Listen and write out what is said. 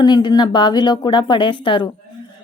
నిండిన బావిలో కూడా పడేస్తారు.